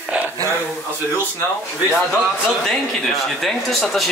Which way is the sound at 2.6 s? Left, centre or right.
Centre.